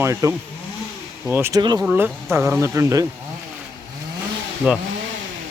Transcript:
ആയിട്ടും പോസ്റ്റുകൾ ഫുള്ള് തകർന്നിട്ടുണ്ട്. ഇതാ.